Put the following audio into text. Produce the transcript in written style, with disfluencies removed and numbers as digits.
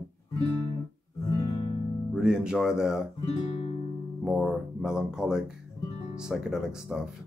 Really enjoy their more melancholic, psychedelic stuff.